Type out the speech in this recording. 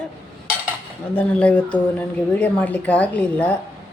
ಅದನ್ನೆಲ್ಲ ಇವತ್ತು ನನಗೆ ವೀಡಿಯೋ ಮಾಡಲಿಕ್ಕೆ ಆಗಲಿಲ್ಲ.